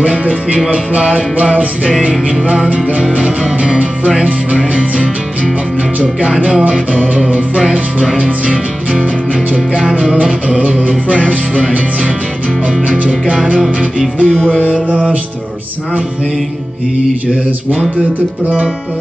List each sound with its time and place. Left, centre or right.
0.0 s music: right
3.1 s mantra: right
14.2 s music: left
14.6 s mantra: right